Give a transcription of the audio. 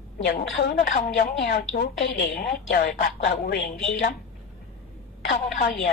Những thứ nó không giống nhau chú, cái điển trời Phật là quyền di lắm, không bao giờ.